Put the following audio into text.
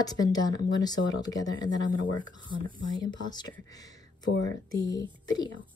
That's been done. I'm going to sew it all together and then I'm going to work on my imposter for the video.